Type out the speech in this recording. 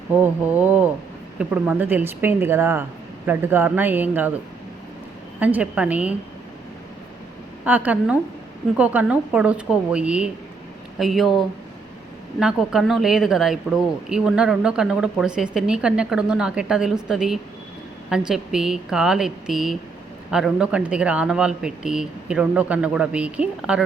ఓహో, ఇప్పుడు మందు తెలిసిపోయింది కదా, బ్లడ్ కారినా ఏం కాదు అని చెప్పని ఆ కన్ను ఇంకో కన్ను పొడుచుకోబోయి, అయ్యో నాకు ఒక కన్ను లేదు కదా ఇప్పుడు, ఈ ఉన్న రెండో కన్ను కూడా పొడిసేస్తే నీ కన్ను ఎక్కడుందో నాకెట్టా తెలుస్తుంది అని చెప్పి కాలెత్తి ఆ రెండో కంటి దగ్గర ఆనవాలు పెట్టి ఈ రెండో కన్ను కూడా పీకి ఆ.